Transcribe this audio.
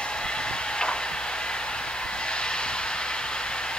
(no speech)